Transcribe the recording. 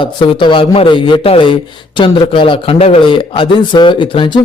सविता वाघमारे, येटाळे, चंद्रकला खंडागळे आदींसह इतरांची.